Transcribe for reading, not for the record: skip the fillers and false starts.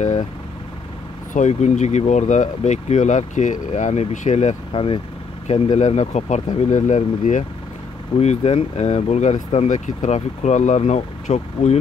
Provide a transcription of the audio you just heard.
Soyguncu gibi orada bekliyorlar ki yani bir şeyler hani kendilerine kopartabilirler mi diye. Bu yüzden Bulgaristan'daki trafik kurallarına çok uyun.